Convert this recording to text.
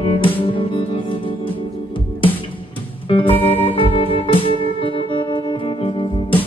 (no speech)